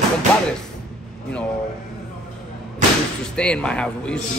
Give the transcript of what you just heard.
Compadres, you know, used to stay in my house. We used to